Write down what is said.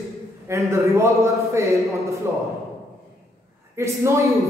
And the revolver fell on the floor. "It's no use."